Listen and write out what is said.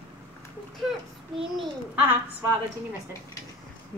You can't swimming. Haha, swallowed and you missed it.